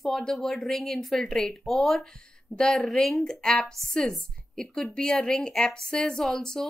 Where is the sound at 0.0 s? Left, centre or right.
Centre.